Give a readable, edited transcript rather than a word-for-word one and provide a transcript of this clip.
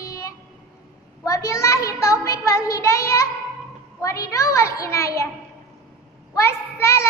Wabillahi taufik wal hidayah, waridho wal inayah. Wassalam.